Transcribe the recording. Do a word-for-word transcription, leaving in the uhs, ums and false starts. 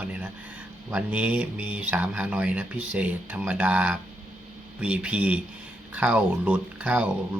เนี่ยนะ วันนี้มีสามฮานอยนะพิเศษธรรมดา วี พี เข้าหลุดเข้า